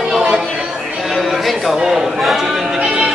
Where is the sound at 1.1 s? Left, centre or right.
Centre.